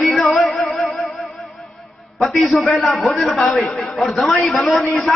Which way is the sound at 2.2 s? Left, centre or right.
Centre.